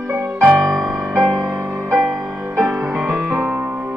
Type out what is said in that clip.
(no speech)